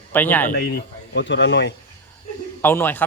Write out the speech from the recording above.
ไปใหญ่ อันใดนี่โอ้โทษเอาหน่อย เอาหน่อยครับ